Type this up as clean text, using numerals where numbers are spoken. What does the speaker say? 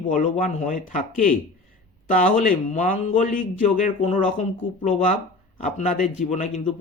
বলবান হয়ে থাকে, তাহলে মাঙ্গলিক যোগের কোনো রকম কুপ্রভাব আপনাদের জীবনে কিন্তু